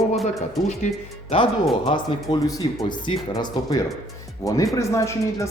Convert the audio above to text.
Провода, катушки та дугогасних полюсів ось цих растопирок. Вони призначені для